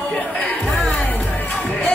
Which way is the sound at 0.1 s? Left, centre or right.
Left.